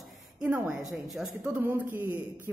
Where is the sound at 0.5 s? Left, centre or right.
Right.